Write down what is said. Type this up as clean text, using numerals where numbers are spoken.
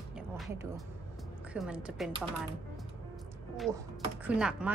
เดี๋ยวเอาให้ดู คือมันจะเป็นประมาณ คือหนักมาก